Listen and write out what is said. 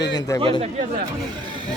কিন্তু একবারে।